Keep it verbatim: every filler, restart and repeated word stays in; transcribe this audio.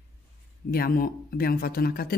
Abbiamo, abbiamo fatto una catenella.